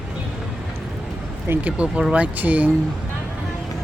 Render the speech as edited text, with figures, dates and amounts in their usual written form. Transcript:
Thank you po for watching.